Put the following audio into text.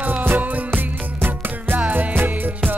Only the righteous.